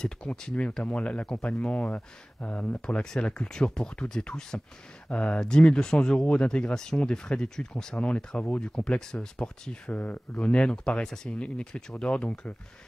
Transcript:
De continuer notamment l'accompagnement pour l'accès à la culture pour toutes et tous. 10 200 euros d'intégration des frais d'études concernant les travaux du complexe sportif Launay. Donc pareil, ça c'est une écriture d'ordre. Donc